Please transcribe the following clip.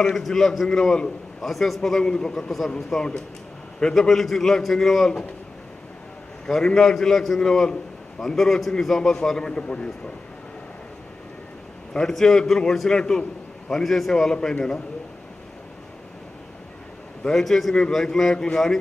రెడ్డి జిల్లాకు చెందిన వాళ్ళు, హాస్యాస్పదంగా ఉంది ఒక్కొక్కసారి చూస్తూ ఉంటే. పెద్దపల్లి జిల్లాకు చెందిన వాళ్ళు, కరీంనగర్ జిల్లాకు చెందిన వాళ్ళు అందరూ వచ్చి నిజామాబాద్ పార్లమెంట్లో పోటీ చేస్తారు. నడిచే ఎద్దును పొడిచినట్టు పనిచేసే వాళ్ళపైనేనా? దయచేసి నేను రైతు నాయకులు కానీ